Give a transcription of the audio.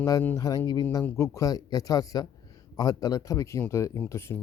Bunların herhangi birinden gurka yatarsa altlarına tabii ki yumurta sürmüyor.